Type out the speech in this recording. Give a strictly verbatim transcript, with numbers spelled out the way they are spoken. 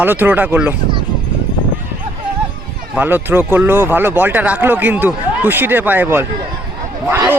ভালো থ্রোটা করলো, ভালো থ্রো করলো, ভালো বলটা রাখলো, কিন্তু খুশিতে পায়ে বল ভালো।